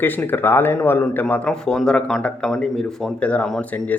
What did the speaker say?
లొకేషన్కి రాలేని వాళ్ళు ఉంటే మాత్రం ఫోన్ ద్వారా కాంటాక్ట్ అవ్వండి. మీరు ఫోన్పే ద్వారా అమౌంట్ సెండ్ చేసి.